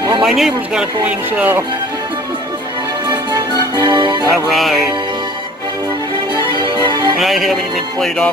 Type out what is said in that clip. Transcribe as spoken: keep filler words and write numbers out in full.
Well, my neighbor's got a coin, so. All right. And I haven't even played off.